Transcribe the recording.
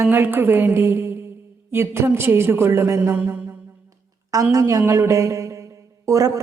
ഞങ്ങൾക്കു വേണ്ടി യുദ്ധം ചെയ്തു കൊള്ളുമെന്നും അങ്ങ് ഞങ്ങളുടെ ഉറപ്പു.